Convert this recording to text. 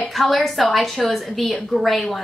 color, so I chose the gray one.